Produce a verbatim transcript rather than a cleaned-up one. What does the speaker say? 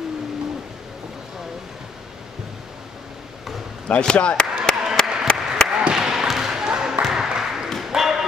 Nice shot.